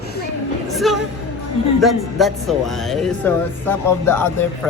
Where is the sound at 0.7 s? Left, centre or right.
Centre.